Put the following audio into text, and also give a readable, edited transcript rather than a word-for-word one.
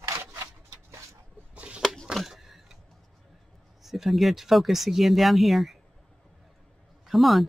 See if I can get it to focus again down here. Come on.